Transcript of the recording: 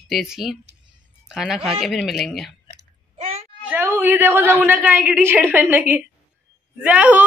तो इसकी खाना खा के फिर मिलेंगे। जहू ये देखो, जहू ने कहाँ की टी शर्ट पहनने की। जहू।